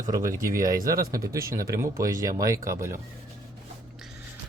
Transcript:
Цифрових DVI. Зараз ми підключені напряму по HDMI кабелю.